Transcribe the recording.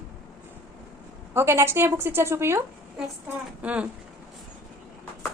Okay, next ఏ books ఇచ్చారు చూపియు. Next.